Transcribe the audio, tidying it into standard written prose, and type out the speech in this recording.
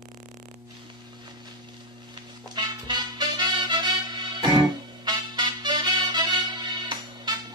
(no speech)